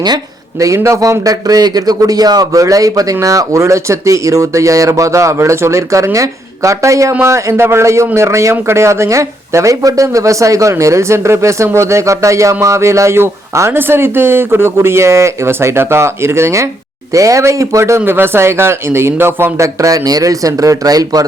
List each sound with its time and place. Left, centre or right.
0.6 s speech: right
18.0 s speech: right